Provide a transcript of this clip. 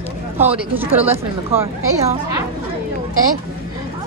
Hold it, because you could have left it in the car. Hey, y'all. Hey.